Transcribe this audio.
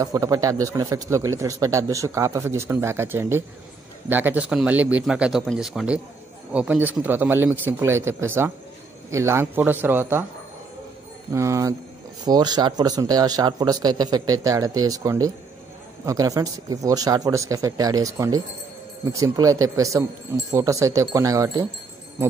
ఫోటోపై tap చేసుకుని ఎఫెక్ట్స్లోకి వెళ్ళి threads పై tap చేసి కాప్ ఎఫెక్ట్ చేసుకుని బ్యాక్ వచ్చేయండి. బ్యాక్ వచ్చేసుకొని మళ్ళీ బీట్ మార్క్ అయితే ఓపెన్ చేసుకోండి. ఓపెన్ చేసుకున్న తర్వాత మళ్ళీ మీకు సింపుల్ అయితే చెప్పేసా. ఈ లాంగ్ ఫొటోస్ తర్వాత 4 షార్ట్ ఫొటోస్ ఉంటాయి. ఆ షార్ట్ ఫొటోస్కి అయితే ఎఫెక్ట్ అయితే యాడ్ అయితే చేసుకోండి. ఓకేనా ఫ్రెండ్స్, ఈ 4 షార్ట్ ఫొటోస్కి ఎఫెక్ట్ యాడ్ చేసుకోండి. మీకు సింపుల్గా అయితే చెప్పేస్తాం. ఫొటోస్ అయితే ఎక్కువ ఉన్నాయి కాబట్టి.